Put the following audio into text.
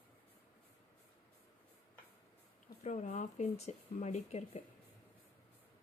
அப்புறம் ஒரு 1/2 இன்ச்சு மடிக்கிறதுக்கு.